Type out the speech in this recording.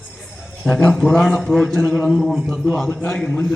ಯಾಕಂದ್ರೆ ಪುರಾಣ ಪ್ರವಚನಗಳನ್ನುವಂಥದ್ದು ಅದಕ್ಕಾಗಿ ಮಂದಿ.